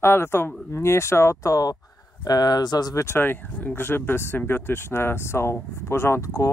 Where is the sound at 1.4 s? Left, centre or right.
Left.